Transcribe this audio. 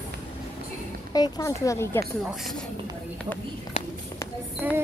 You can't really get lost.